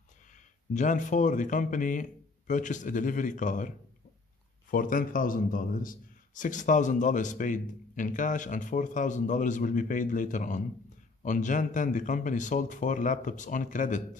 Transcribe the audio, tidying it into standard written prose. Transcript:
Jan 4, the company purchased a delivery car for $10,000, $6,000 paid in cash and $4,000 will be paid later on. On Jan 10, the company sold 4 laptops on credit.